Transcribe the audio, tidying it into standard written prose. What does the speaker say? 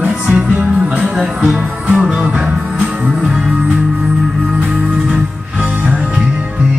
せてまだ心がかけて。